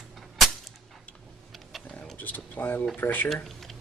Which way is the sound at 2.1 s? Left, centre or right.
Left.